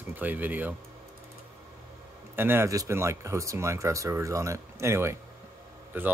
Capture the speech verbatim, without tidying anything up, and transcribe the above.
Play video. And then I've just been like hosting Minecraft servers on it. Anyway, there's